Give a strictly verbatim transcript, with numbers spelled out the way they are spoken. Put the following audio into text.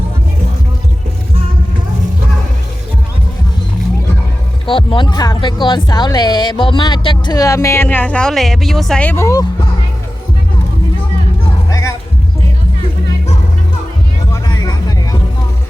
กดหมอนขางไปก่อนสาวแหล่บ่มาจักเทือแมนค่ะ สาวแหล่ไปอยู่ไสบุ ได้ครับ ได้ครับได้ครับ